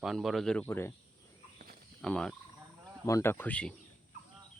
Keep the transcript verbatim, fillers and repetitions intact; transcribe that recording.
পান বরজের উপরে আমার মনটা খুশি।